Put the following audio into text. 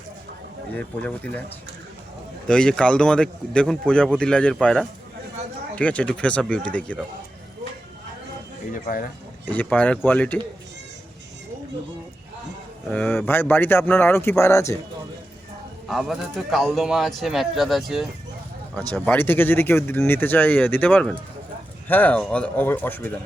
এই যে প্রজাপতি ল্যাচ। তো এই যে কালদমা দেখুন প্রজাপতি ল্যাজের পায়রা, ঠিক আছে? একটু face up beauty দেখিয়ে দাও। এই যে পায়রা। এই যে পায়রার কোয়ালিটি। ভাই, বাড়িতে আপনার আরও কি পায়রা আছে? আপাতত কালদমা আছে, ম্যাকরাত আছে। আচ্ছা, বাড়ি থেকে যদি কেউ নিতে চায় দিতে পারবেন? হ্যাঁ, অসুবিধা নেই।